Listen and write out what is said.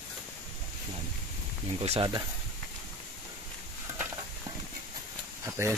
Yan, yung kalsada. At ayan.